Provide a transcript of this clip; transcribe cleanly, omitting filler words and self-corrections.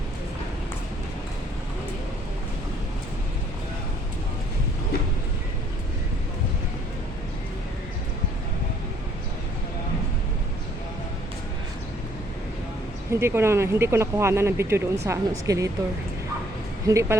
Hindi ko nakuha na ng video doon sa ano, escalator. Hindi pa.